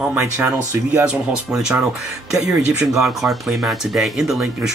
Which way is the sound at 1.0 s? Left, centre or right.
Centre.